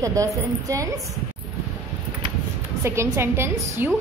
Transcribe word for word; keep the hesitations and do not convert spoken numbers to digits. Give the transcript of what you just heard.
Other sentence. Second sentence, you.